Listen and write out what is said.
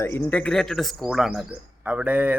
Integrated സ്കൂളാണത്. അവിടെ.